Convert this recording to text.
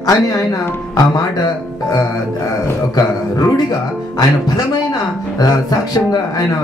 అని ఆయన ఆ మాట ఒక రూఢిగా ఆయన బలమైన సాక్ష్యంగా ఆయన.